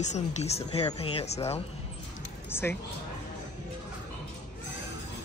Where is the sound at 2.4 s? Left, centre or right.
Centre.